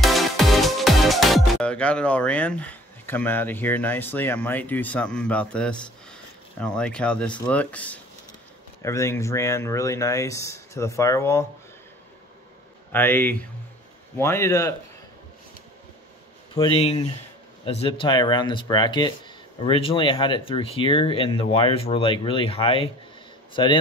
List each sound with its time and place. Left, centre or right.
0.0 s music: centre
6.6 s speech: centre
7.4 s a sound: centre
8.8 s speech: centre
12.9 s speech: centre
16.5 s a man's voice: left